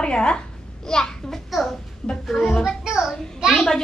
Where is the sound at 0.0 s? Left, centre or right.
Left.